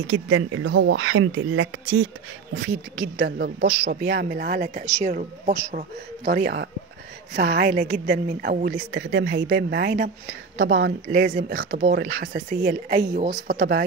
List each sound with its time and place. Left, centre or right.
0.1 s speech: right
2.5 s speech: right
8.9 s speech: right
12.4 s speech: right